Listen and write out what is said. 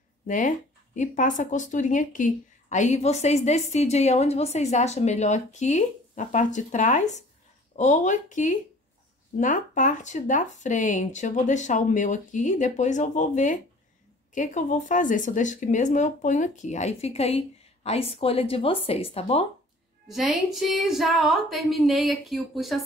Né? E passa a costurinha aqui. Aí, vocês decidem aí aonde vocês acham melhor, aqui na parte de trás ou aqui na parte da frente. Eu vou deixar o meu aqui, depois eu vou ver o que que eu vou fazer. Se eu deixo aqui mesmo, eu ponho aqui. Aí fica aí a escolha de vocês, tá bom? Gente, já, ó, terminei aqui o puxa.